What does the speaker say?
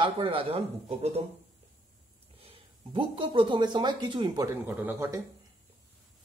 তারপরে রাজা হন বুক্ক প্রথম। বুক্ক প্রথমের সময় কিছু ইম্পর্টেন্ট ঘটনা ঘটে।